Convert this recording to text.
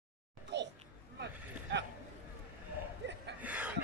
Oh, bloody hell.